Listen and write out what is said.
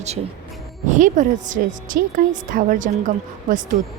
છે. હે ભરતશ્રેષ્ઠ, જે કાંઈ સ્થાવર જંગમ વસ્તુ.